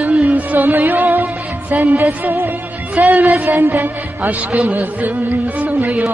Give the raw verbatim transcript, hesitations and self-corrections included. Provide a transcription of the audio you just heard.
Sonu yok, sen de sev, sevmesen de aşkımızın sonu yok.